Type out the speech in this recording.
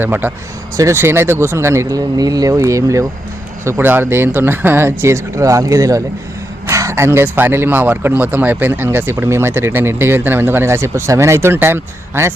అనమాట. సో ఇటు ట్రైన్ అయితే కూర్చుని కానీ నీళ్ళు లేవు, ఏం లేవు. సో ఇప్పుడు వాళ్ళు దేనితో చేసుకుంటారో వాళ్ళకే తెలియాలి. And guys, finally మా వర్కౌట్ మొత్తం అయిపోయింది. అండ్ గైస్, ఇప్పుడు మేమైతే రిటర్న్ ఇంటికి వెళ్తున్నాం. ఎందుకంటే గైస్, ఇప్పుడు 7 అవుతుంది టైం. అండ్.